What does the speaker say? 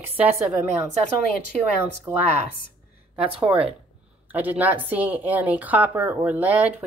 Excessive amounts. That's only a 2-ounce glass. That's horrid. I did not see any copper or lead,